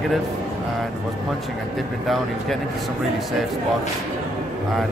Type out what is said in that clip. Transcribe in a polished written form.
Negative and was punching and dipping down. He was getting into some really safe spots, and